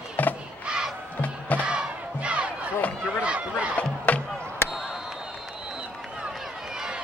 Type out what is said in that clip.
Throw it. Get rid of it. Get rid of it.